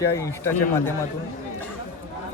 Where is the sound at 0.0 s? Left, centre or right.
Centre.